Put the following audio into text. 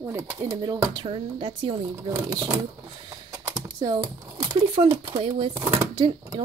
when it's in the middle of a turn. That's the only really issue. So it's pretty fun to play with. It